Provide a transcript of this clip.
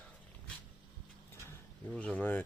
І вже навіть.